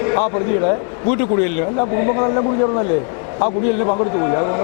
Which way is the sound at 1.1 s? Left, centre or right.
Centre.